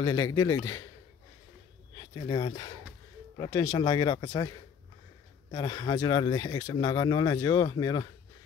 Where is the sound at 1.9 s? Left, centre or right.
Centre.